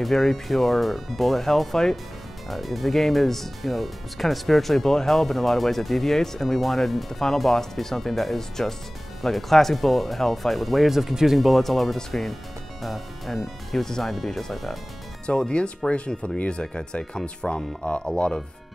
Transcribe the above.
A very pure bullet hell fight. The game is, it's kind of spiritually bullet hell, but in a lot of ways it deviates, and we wanted the final boss to be something that is just like a classic bullet hell fight with waves of confusing bullets all over the screen, and he was designed to be just like that. So the inspiration for the music, I'd say, comes from a lot of